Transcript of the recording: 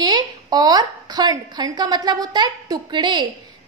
और खंड, खंड का मतलब होता है टुकड़े।